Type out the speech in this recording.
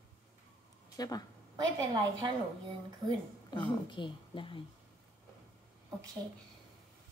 ใช่ปะ ไม่เป็นไรถ้าหนูยืนขึ้น อ๋อโอเค ได้ โอเค.